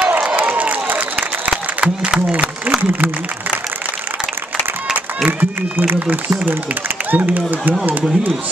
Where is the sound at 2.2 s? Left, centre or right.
Right.